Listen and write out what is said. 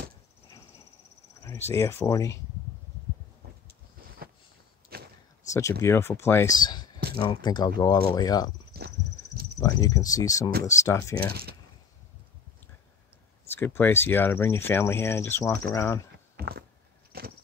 Isaiah 40. Such a beautiful place. I don't think I'll go all the way up, but you can see some of the stuff here. It's a good place. You ought to bring your family here and just walk around.